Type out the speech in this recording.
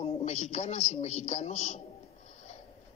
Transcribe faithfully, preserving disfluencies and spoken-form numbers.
Mexicanas y mexicanos.